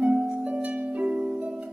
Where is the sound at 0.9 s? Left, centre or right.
Right.